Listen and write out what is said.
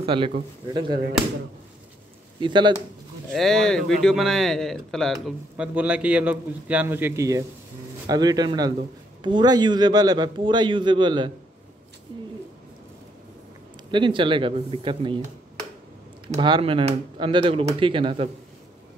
साले को। रिटर्न कर रहे हैं। ये साला ए वीडियो बनाए साला, मत बोलना कि ये लोग जानबूझ के की है। अभी रिटर्न में डाल दो। पूरा यूजेबल है भाई, पूरा यूजेबल है, लेकिन चलेगा, कोई दिक्कत नहीं है। बाहर में ना, अंदर देख लो, ठीक है ना सब।